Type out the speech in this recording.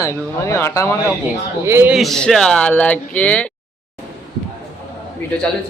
মানে আটা মাখাবো এই শালাকে। ভিডিও চালু।